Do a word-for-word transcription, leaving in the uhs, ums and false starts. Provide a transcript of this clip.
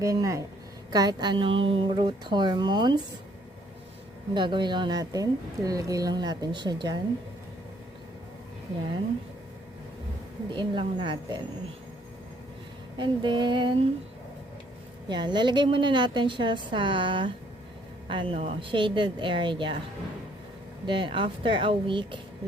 Na kahit anong root hormones. Ang gagawin lang natin, ilalagay lang natin siya dyan. Yan. Diin lang natin. And then, yan, lalagay muna natin siya sa ano, shaded area. Then, after a week,